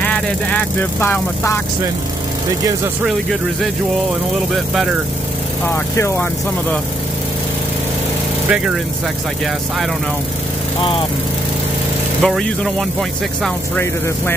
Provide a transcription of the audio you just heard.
added active thiamethoxam that gives us really good residual and a little bit better kill on some of the bigger insects, I guess. I don't know. But we're using a 1.6 ounce rate of this